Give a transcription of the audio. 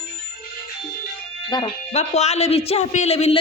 धरा. बापू आलं बी, चहा पिलं बी.